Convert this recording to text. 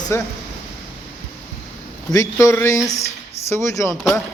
Victor Reinz sıvı conta.